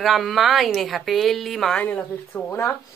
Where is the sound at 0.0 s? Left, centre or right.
Centre.